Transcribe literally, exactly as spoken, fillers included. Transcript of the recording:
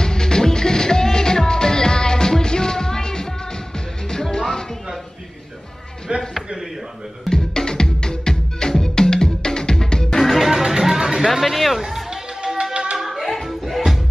We could bathe in all the lights. Would you rise up? Laag komt uit het spiegeltje. Weg. Ik ben benieuwd.